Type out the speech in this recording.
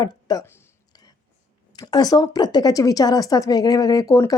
वाटतं. असो, प्रत्येकाचे विचार असतात वेगळे वेगळे. कोण.